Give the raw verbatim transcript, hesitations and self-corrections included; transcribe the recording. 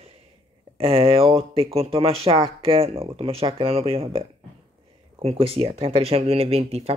Eh, Otte con Tomasiak, no, con Tomasiak l'anno prima, vabbè. Comunque sia, trenta dicembre duemilaventi fa.